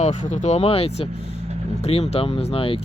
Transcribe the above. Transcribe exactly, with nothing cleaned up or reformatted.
що тут ламається, крім там, не знаю,